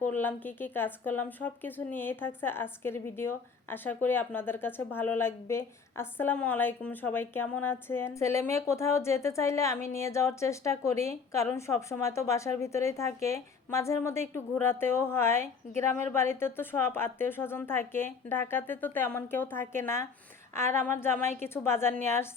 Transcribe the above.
করলাম, কি কি কাজ করলাম, সব কিছু নিয়েই থাকছে আজকের ভিডিও। আশা করি আপনাদের কাছে ভালো লাগবে। আসসালামু আলাইকুম, সবাই কেমন আছেন? ছেলে মেয়ে কোথাও যেতে চাইলে আমি নিয়ে যাওয়ার চেষ্টা করি, কারণ সব সময় তো বাসার ভিতরেই থাকে, মাঝের মধ্যে একটু ঘোরাতেও হয়। গ্রামের বাড়িতে তো সব আত্মীয় স্বজন থাকে, ঢাকাতে তো তেমন কেউ থাকে না। আর আমার জামাই কিছু বাজার নিয়ে আসছে।